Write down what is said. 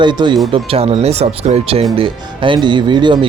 రైతు యూట్యూబ్ ఛానల్ని సబ్స్క్రైబ్ చేయండి. అండ్ ఈ వీడియో మీకు